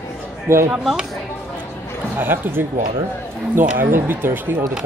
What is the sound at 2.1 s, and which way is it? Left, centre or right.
Speech, right.